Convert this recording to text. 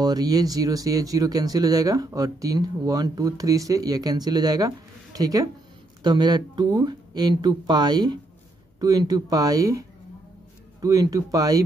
और ये 0 से ये 0 कैंसिल हो जाएगा और 3 1 2 3 से ये कैंसिल हो जाएगा, ठीक है। तो मेरा 2 into pi 2 into pi 2 into pi।